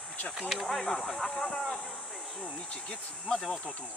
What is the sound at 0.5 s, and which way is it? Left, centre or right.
Speech, centre.